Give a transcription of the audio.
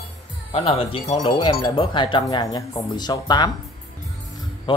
Cái nào mình chuyển khoản đủ em lại bớt 200 ngàn nha, còn 16 8. Rồi.